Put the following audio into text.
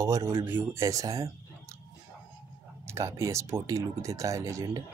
Overall view ऐसा है, काफ़ी स्पोर्टी लुक देता है लेजेंड।